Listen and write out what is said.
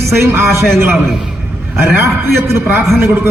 Same ആശയങ്ങളാണ്. രാഷ്ട്രീയത്തിന് പ്രാധാന്യം കൊടുക്കുന്ന.